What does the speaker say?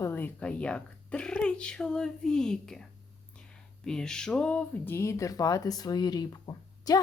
Велика, як три чоловіки. Пішов дід рвати свою ріпку.